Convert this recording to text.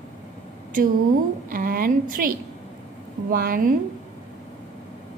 2 and 3. 1,